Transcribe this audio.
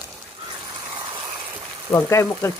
వంకాయ ముక్కలు.